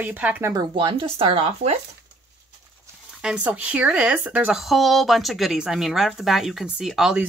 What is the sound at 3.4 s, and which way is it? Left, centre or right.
Speech, right.